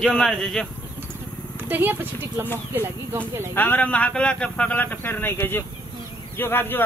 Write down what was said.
जो मार जो। दहिया पे छिटिक ल महके लागी गम के लागी। हमरा महकला के फकला के फेर नहीं के, जो जो भाग जो।